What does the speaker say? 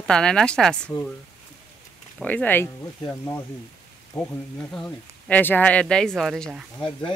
Tá, né, Anastácio? Foi. Pois é. Aqui é 9 e pouco, né, Carlinhos? É, já é 10 horas já.